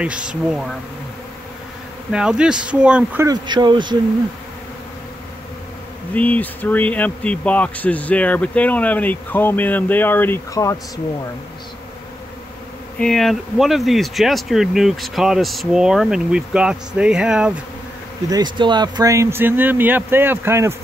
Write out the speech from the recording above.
Swarm. Now this swarm could have chosen these three empty boxes there, but they don't have any comb in them. They already caught swarms. And one of these jester nukes caught a swarm, and we've got, they have, do they still have frames in them? Yep, they have kind of